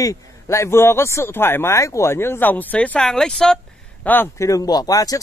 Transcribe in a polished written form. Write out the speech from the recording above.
Lại vừa có sự thoải mái của những dòng xế sang Lexus. Thì đừng bỏ qua chiếc.